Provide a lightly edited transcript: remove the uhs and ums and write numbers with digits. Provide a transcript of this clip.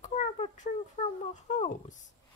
Grab a drink from a hose.